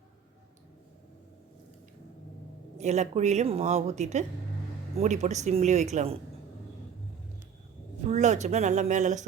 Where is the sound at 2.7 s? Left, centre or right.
Right.